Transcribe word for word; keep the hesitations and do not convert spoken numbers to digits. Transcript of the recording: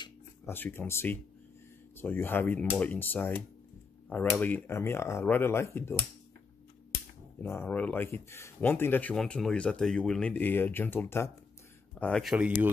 as you can see. So you have it more inside. I really, I mean, I rather like it though. You know, I really like it. One thing that you want to know is that uh, you will need a, a gentle tap. I actually use